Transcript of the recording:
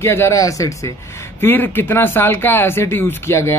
किया जा रहा है एसेट से, फिर कितना साल का एसेट यूज किया गया।